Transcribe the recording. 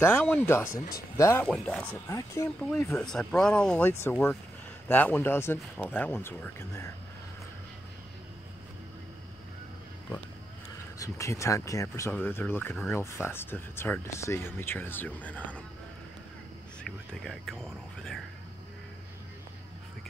That one doesn't. That one doesn't. I can't believe this. I brought all the lights that worked. That one doesn't. Oh, that one's working there. But some tent campers over there, they're looking real festive. It's hard to see. Let me try to zoom in on them. See what they got going over there. If we